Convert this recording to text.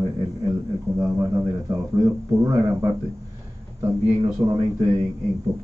El condado más grande del estado de Florida, por una gran parte. También no solamente en